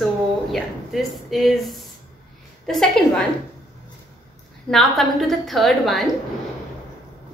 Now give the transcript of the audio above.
So yeah, this is the second one. Now coming to the third one.